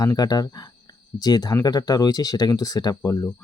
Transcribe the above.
ধান কাটার যে ধান কাটারটা রয়েছে সেটা কিন্তু সেট আপ করলো।